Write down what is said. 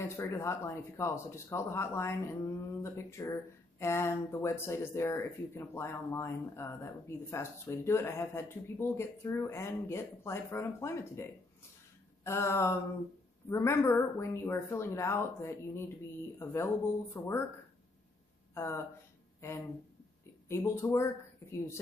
Transfer to the hotline if you call. So just call the hotline in the picture, and the website is there if you can apply online. That would be the fastest way to do it. I have had two people get through and get applied for unemployment today. Remember when you are filling it out that you need to be available for work and able to work. If you